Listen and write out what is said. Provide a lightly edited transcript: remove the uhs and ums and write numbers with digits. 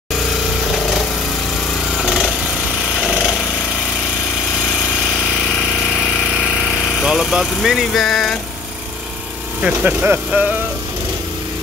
It's all about the minivan.